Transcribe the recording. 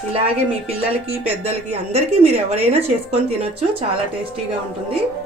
ఇలాగే మీ పిల్లలకి పెద్దలకి అందరికీ మీరు ఎవరైనా చేసుకొని తినొచ్చు, చాలా టేస్టీగా ఉంటుంది.